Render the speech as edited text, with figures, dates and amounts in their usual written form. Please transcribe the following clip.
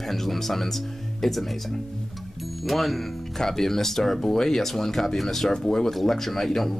Pendulum summons. It's amazing. One copy of Mistar Boy. Yes, one copy of Mistar Boy with Electrumite. You don't